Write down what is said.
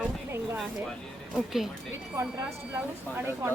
लेहंगा आहे. With contrast blouse आणि.